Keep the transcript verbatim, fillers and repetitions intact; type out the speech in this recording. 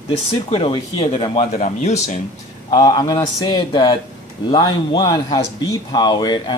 The circuit over here that I'm one that I'm using, uh, I'm gonna say that line one has B power and